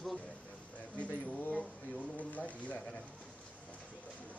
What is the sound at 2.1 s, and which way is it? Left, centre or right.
Speech, left.